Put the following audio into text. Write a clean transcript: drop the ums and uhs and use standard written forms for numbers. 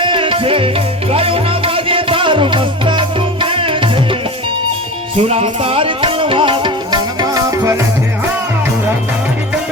છે, ગાયોના કાજે તારું મસ્તક ઘૂમે છે. સુરા તારી તલવાર રણમાં ફરે છે. હા.